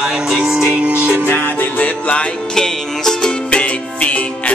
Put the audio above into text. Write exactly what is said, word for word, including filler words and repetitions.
Extinction, now they live like kings. Big feet.